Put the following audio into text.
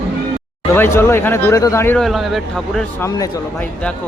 তো ভাই চলো, এখানে দূরে তো দাঁড়িয়ে রইলাম, এবার ঠাকুরের সামনে চলো ভাই। দেখো।